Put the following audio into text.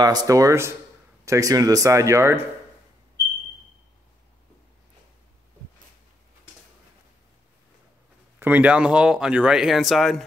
Glass doors, takes you into the side yard. Coming down the hall on your right-hand side,